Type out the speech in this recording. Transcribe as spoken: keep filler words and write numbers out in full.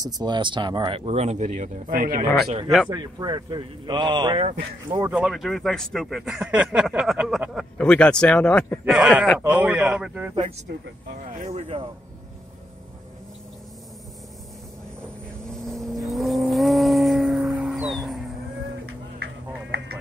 It's the last time. All right, we're running video there. Thank you, All right. sir. You gotta say your prayer too. You know Oh. Prayer. Lord, don't let me do anything stupid. Have we got sound on? Yeah. Oh, yeah. Lord, Oh, yeah. Don't let me do anything stupid. All right. Here we go.